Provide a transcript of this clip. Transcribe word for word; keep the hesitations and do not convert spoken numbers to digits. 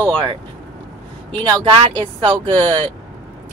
Lord. You know, God is so good.